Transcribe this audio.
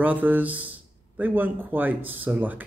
Others, they weren't quite so lucky.